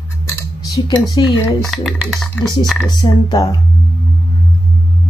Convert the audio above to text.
As you can see here, this is the center.